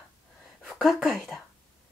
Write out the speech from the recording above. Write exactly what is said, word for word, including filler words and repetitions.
不可解だ。